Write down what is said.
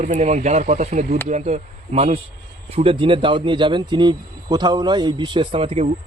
করবেন এবং জানার কথা শুনে দূর দূরান্ত মানুষ ছুটে দিনের দাওয়াত নিয়ে যাবেন। তিনি কোথাও নয়, এই বিশ্ব ইজতেমা থেকে।